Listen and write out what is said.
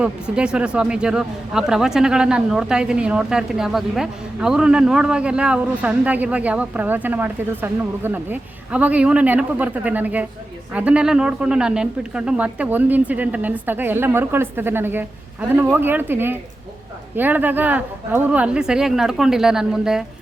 ಸಿದ್ದೇಶ್ವರ ಸ್ವಾಮೀಜಿಯವರು ಆ ಪ್ರವಚನಗಳನ್ನು ನಾನು ನೋಡ್ತಾ ಇದ್ದೀನಿ, ನೋಡ್ತಾ ಇರ್ತೀನಿ ಯಾವಾಗಲೂ. ಅವರನ್ನ ನೋಡುವಾಗೆಲ್ಲ, ಅವರು ಸಣ್ಣದಾಗಿರುವಾಗ ಯಾವಾಗ ಪ್ರವಚನ ಮಾಡ್ತಿದ್ರು ಸಣ್ಣ ಹುಡುಗನಲ್ಲಿ, ಆವಾಗ ಇವನು ನೆನಪು ಬರ್ತದೆ ನನಗೆ. ಅದನ್ನೆಲ್ಲ ನೋಡಿಕೊಂಡು ನಾನು ನೆನಪಿಟ್ಕೊಂಡು ಮತ್ತೆ ಒಂದು ಇನ್ಸಿಡೆಂಟ್ ನೆನೆಸಿದಾಗ ಎಲ್ಲ ಮರುಕಳಿಸ್ತದೆ ನನಗೆ. ಅದನ್ನು ಹೋಗಿ ಹೇಳ್ತೀನಿ. ಹೇಳಿದಾಗ ಅವರು ಅಲ್ಲಿ ಸರಿಯಾಗಿ ನಡ್ಕೊಂಡಿಲ್ಲ ನನ್ನ ಮುಂದೆ.